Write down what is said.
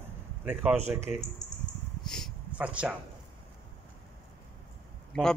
Le cose che facciamo.